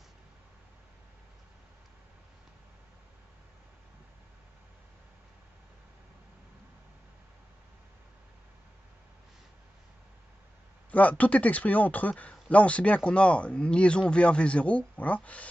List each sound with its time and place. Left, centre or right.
10.9 s speech: left